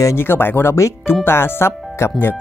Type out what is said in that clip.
Như các bạn cũng đã biết, chúng ta sắp cập nhật.